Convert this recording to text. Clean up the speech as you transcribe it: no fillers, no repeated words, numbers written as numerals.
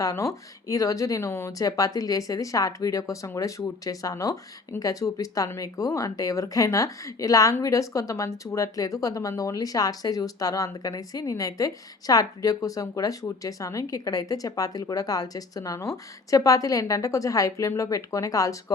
ఈరోజు నేను చపాతీలు చేసేది షార్ట్ వీడియో కోసం కూడా షూట్ చేశాను. ఇంకా చూపిస్తాను మీకు. అంటే ఎవరికైనా ఈ లాంగ్ వీడియోస్ కొంతమంది చూడట్లేదు. కొంతమంది ఓన్లీ షార్ట్సే చూస్తారు. అందుకనేసి నేనైతే షార్ట్ వీడియో కోసం కూడా షూట్ చేశాను. ఇంక ఇక్కడైతే చపాతీలు కూడా కాల్చేస్తున్నాను. చపాతీలు ఏంటంటే కొంచెం హై ఫ్లేమ్లో పెట్టుకొని కాల్చుకోవాలి.